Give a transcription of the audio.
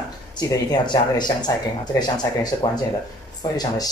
记得一定要加那个香菜根啊，这个香菜根是关键的，非常的。